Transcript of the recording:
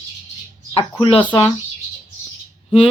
આખું લસણ, હિંગ.